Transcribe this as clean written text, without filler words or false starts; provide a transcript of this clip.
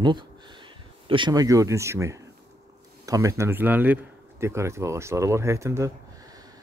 Döşəmə gördüyünüz kimi tametlə üzlənilib, dekorativ ağacları var həyətində.